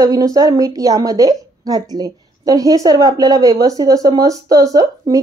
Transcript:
चवीनुसार मीठ यामध्ये घातले. तर हे सर्व आपल्याला व्यवस्थित असं मस्त असं मिक्स.